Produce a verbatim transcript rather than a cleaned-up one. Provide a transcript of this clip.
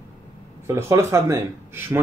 ולכל אחד מהם שמונה.